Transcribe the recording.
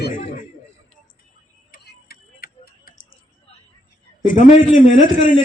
એ ગમે એટલી મહેનત કરીને.